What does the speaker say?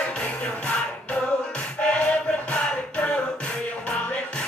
Make your body move. Everybody groove. Do you want it?